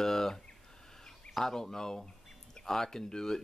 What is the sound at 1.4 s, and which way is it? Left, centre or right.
Speech, centre.